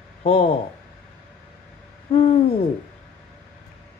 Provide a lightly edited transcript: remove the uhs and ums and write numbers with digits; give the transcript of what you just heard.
ほう。